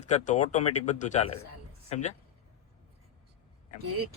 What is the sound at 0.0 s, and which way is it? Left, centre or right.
Speech, left.